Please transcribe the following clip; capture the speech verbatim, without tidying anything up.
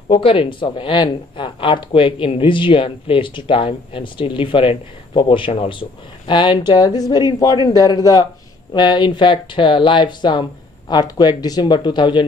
Occurrence of an uh, earthquake in region, place to time, and still different proportion also. And uh, this is very important. There are the uh, in fact uh, live some earthquake December two thousand.